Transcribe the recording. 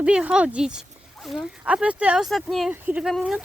Lubię chodzić. No. A przez te ostatnie kilka minut.